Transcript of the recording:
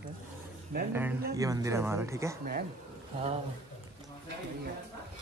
And ये मंदिर है हमारा, ठीक है। हाँ।